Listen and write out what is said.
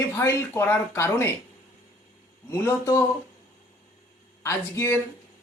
file করার কারণে মূলত আজকের